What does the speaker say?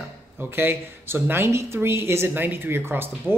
Okay, so 93, is it 93 across the board?